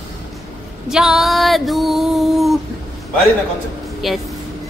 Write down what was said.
जादू. भारी ना कॉन्सेप्ट? येस.